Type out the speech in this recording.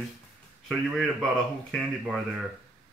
So you ate about a whole candy bar there.